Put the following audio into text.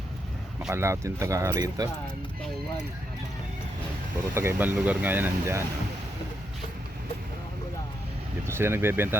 Makalaot yung taga rito. Puro taga ibang lugar nga yan nandyan. Oh. Dito sila nagbebenta.